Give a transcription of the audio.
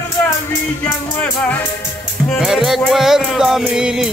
Villanueva. Me recuerda a mi.